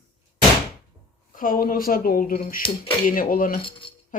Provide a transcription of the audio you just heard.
Kavanoza doldurmuşum yeni olanı.